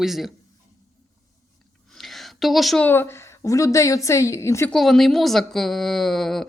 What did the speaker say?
Того, що в людей оцей інфікований мозок.